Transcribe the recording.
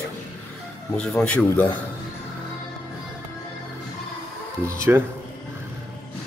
Może wam się uda. Widzicie?